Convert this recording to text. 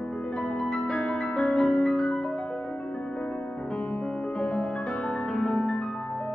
(no speech)